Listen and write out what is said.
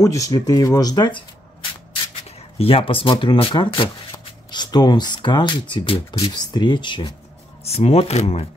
Будешь ли ты его ждать? Я посмотрю на картах, что он скажет тебе при встрече. Смотрим мы.